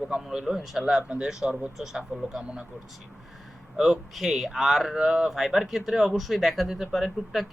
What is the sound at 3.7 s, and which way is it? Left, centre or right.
Speech, centre.